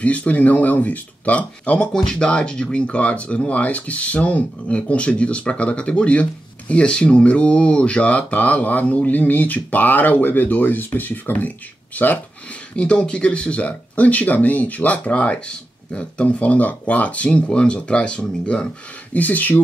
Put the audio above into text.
Visto, ele não é um visto, tá? Há uma quantidade de green cards anuais que são concedidas para cada categoria e esse número já está lá no limite para o EB2 especificamente, certo? Então o que que eles fizeram? Antigamente, lá atrás, estamos falando há 4, 5 anos atrás, se eu não me engano, existiu